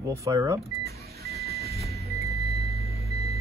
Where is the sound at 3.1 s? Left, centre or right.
Left.